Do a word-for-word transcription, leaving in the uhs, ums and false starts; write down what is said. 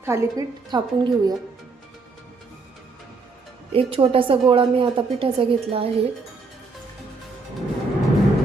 थालीपीठ थापून घेऊया. एक छोटासा गोळा मी आता पिठाचा घेतला आहे.